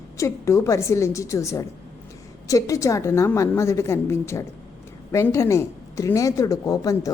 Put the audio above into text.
చుట్టూ పరిశీలించి చూశాడు. చెట్టు చాటున మన్మధుడు కనిపించాడు. వెంటనే త్రినేత్రుడు కోపంతో